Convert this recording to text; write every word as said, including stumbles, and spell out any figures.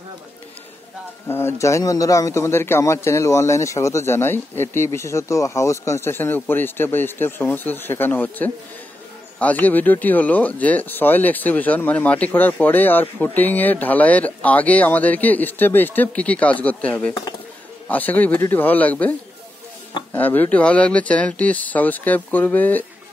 জয় হিন্দ বন্ধুরা, আমি তোমাদেরকে আমার চ্যানেল অনলাইনে স্বাগত জানাই। এটি বিশেষত হাউস কনস্ট্রাকশনের উপরে step by step সমস্ত কিছু শেখানো হচ্ছে। আজকে ভিডিওটি হলো যে সয়েল এক্সকেভেশন, মানে মাটি খোঁড়ার পরে আর ফুটিংয়ের ঢালাইয়ের আগে আমাদেরকে step by step কী কী কাজ করতে হবে। আশা করি ভিডিওটি ভালো লাগবে। ভিডিওটি ভালো লাগলে চ্যানেলটি সাবস্ক্রাইব করবে।